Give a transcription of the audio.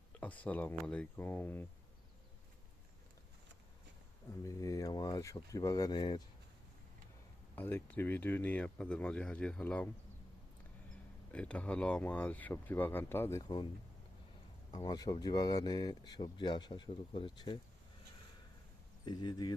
আসসালামু আলাইকুম। আমি আমার সবজি বাগানের আরেকটি ভিডিও নিয়ে আপনাদের মাঝে হাজির হলাম। এটা হলো আমার সবজি বাগানটা। দেখুন, আমার সবজি বাগানে সবজি আসা শুরু করেছে। এই যে এদিকে।